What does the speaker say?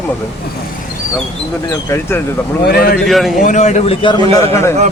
അത് പിന്നെ ഞാൻ കഴിച്ചല്ലേ നമ്മൾ ഒരുപാട് ബിരിയാണി. മോനുമായിട്ട് വിളിക്കാറും മിണ്ടാറൊക്കെ.